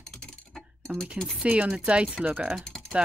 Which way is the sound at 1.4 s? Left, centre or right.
Right.